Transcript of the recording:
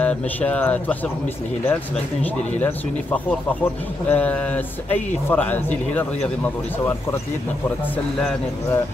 Maca twaḥsab mmi-s n Lhilal, 7 snin di Lhilal, s uyenni faxur, faxur s ay farɛ zi Lhilal Rriyaḍi Nnaḍuri, سواء كرة اليد، niɣ كرة السلة، niɣ